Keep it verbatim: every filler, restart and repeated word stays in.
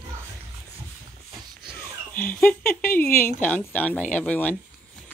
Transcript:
You're getting pounced on by everyone.